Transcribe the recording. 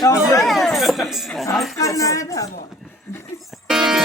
संस्कार नाही।